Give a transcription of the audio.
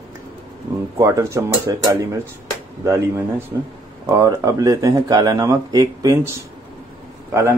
Quarter चम्मच है काली मिर्च डाली मैंने इसमें। और अब लेते हैं काला नमक, 1 पिंच काला।